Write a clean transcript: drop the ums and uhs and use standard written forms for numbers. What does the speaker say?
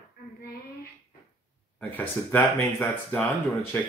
And there. Okay, so that means that's done. Do you want to check